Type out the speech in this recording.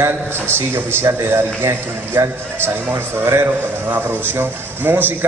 El sencillo oficial de Daddy Yankee Mundial. Salimos en febrero con la nueva producción. Música.